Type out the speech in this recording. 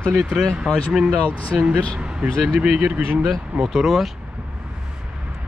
Litre hacminde 6 silindir 150 beygir gücünde motoru var.